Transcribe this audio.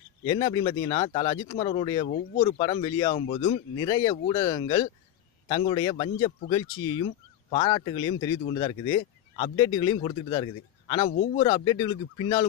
என்ன அப்படின்னு பார்த்தீங்கன்னா, தல அஜித்குமார் அவருடைய ஒவ்வொரு படம் வெளியாகும் போதும் நிறைய ஊடகங்கள் தங்களுடைய வஞ்ச புகழ்ச்சியையும் பாராட்டுகளையும் தெரிவித்து கொண்டு தான் இருக்குது, அப்டேட்டுகளையும் கொடுத்துக்கிட்டு தான் இருக்குது. ஆனால் ஒவ்வொரு அப்டேட்டுகளுக்கு பின்னாலும்